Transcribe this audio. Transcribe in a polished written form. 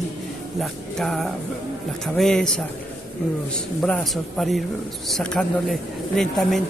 La cabeza, los brazos, para ir sacándole lentamente.